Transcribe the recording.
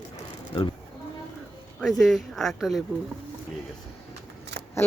ওই যে আর একটা লেবু। নিয়ে গেছে।